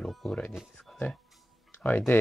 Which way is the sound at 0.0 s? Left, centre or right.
Centre.